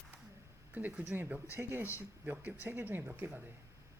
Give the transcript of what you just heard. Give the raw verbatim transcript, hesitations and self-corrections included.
근데 그 중에 몇, 세 개씩, 몇 개, 세 개 중에 몇 개가 돼?